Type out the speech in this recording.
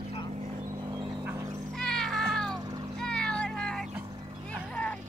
Ow! Ow, it hurts! It hurts!